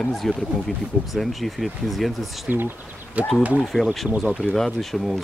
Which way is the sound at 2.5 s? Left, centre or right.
Right.